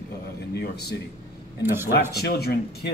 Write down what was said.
in New York City. And the black children, kids.